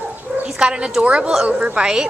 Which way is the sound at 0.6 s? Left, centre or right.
Centre.